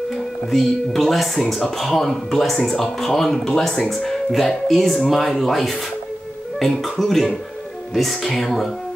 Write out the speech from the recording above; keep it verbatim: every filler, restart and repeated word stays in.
The blessings upon blessings upon blessings that is my life, including this camera.